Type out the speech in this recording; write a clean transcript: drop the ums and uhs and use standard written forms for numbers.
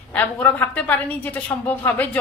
এবং ওরা ভাবতে পারেনি যে এটা সম্ভব হবে।